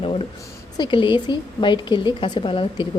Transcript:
So ఇక లేచి బయటికి వెళ్ళి కాసేపు అలా తిరిగి.